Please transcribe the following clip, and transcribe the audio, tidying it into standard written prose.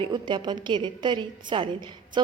उद्यापन केले तरी चालेल.